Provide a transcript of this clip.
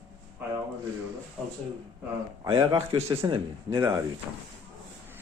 Ayağıma veriyorlar. Kalçaya vuruyor. Ha. Ayağa kalk göstersene bir. Nereye ağrıyor tam?